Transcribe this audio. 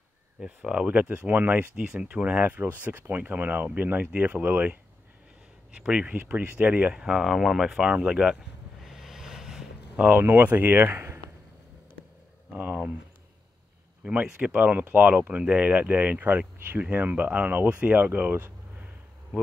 If we got this one nice, decent 2.5-year-old 6-point coming out, it'd be a nice deer for Lily. He's pretty steady on one of my farms I got north of here. We might skip out on the plot opening day that day and try to shoot him, but I don't know. We'll see how it goes.